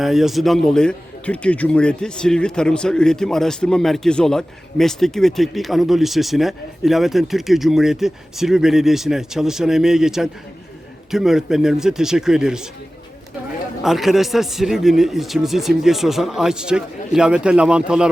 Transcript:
Yazıdan dolayı Türkiye Cumhuriyeti Silivri Tarımsal Üretim Araştırma Merkezi olan Mesleki ve Teknik Anadolu Lisesi'ne, ilaveten Türkiye Cumhuriyeti Silivri Belediyesi'ne çalışan emeğe geçen tüm öğretmenlerimize teşekkür ederiz. Arkadaşlar, Silivri ilçemizin simgesi olan ayçiçek, ilaveten lavantalar.